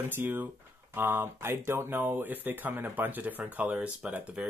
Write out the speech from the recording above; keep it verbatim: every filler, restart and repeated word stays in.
To you. Um, I don't know if they come in a bunch of different colors, but at the very